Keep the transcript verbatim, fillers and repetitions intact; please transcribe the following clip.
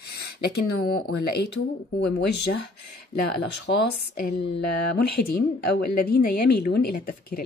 لكنه لقيته هو موجه للأشخاص الملحدين أو الذين يميلون إلى التفكير.